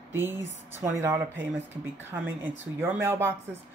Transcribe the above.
These $20 payments can be coming into your mailboxes.